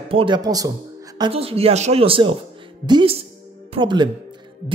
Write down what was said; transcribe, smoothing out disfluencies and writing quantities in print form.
Paul the Apostle. And just reassure yourself, this problem,